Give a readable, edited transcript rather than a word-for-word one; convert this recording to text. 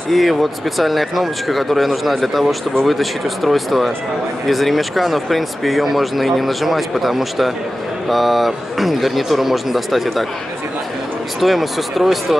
И вот специальная кнопочка, которая нужна для того, чтобы вытащить устройство из ремешка, но в принципе ее можно и не нажимать, потому что гарнитуру можно достать и так. Стоимость устройства.